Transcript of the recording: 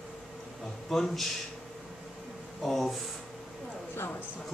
A bunch of Flowers.